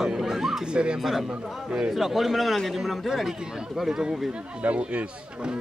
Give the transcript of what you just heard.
Double S.